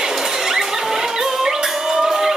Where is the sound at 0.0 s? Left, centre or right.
Centre.